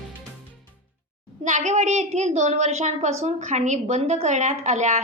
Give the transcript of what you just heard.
नागेवाडी येथील 2 वर्षांपासून खाणी बंद करण्यात आल्या.